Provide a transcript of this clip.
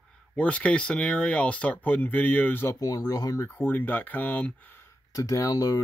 Worst case scenario, I'll start putting videos up on realhomerecording.com to download